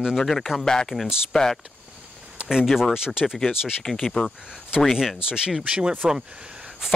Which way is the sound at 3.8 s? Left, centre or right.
Centre.